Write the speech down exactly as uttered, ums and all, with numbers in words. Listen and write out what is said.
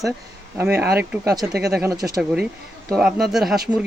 আমি আর একটু কাছে থেকে দেখানোর চেষ্টা করি। তো আপনাদের হাঁস মুরগি।